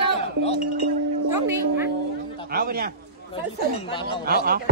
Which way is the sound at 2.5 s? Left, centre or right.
Right.